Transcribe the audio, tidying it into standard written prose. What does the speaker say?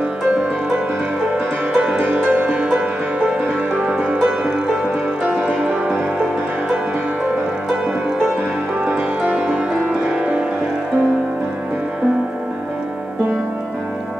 (no speech)